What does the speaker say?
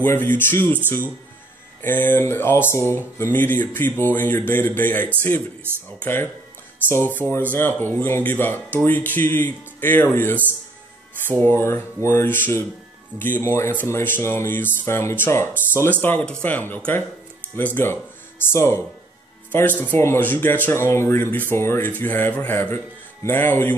Whoever you choose to, and also the immediate people in your day-to-day activities, okay? So, for example, we're going to give out three key areas for where you should get more information on these family charts. So let's start with the family, okay? Let's go. So, first and foremost, you got your own reading before, if you have or haven't. Now you